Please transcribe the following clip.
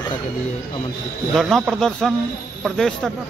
के लिए आमंत्रित किया। धरना प्रदर्शन प्रदेश स्तर पर।